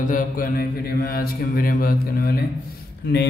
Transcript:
तो आपका नई वीडियो में आज के हम वीडियो में बात करने वाले हैं।